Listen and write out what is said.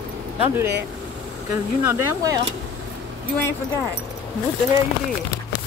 Don't do that. Because you know damn well you ain't forgot what the hell you did.